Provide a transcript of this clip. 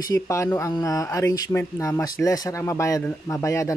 Paano ang arrangement na mas lesser ang mabayadan.